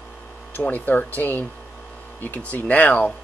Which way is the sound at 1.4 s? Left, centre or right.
Left.